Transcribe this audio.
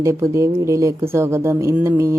എന്റെ പുതിയ വീഡിയോയിലേക്ക് സ്വാഗതം. ഇന്ന് മീൻ.